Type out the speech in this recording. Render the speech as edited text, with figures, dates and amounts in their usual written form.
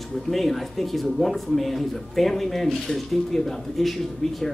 With me, and I think he's a wonderful man. He's a family man. He cares deeply about the issues that we care.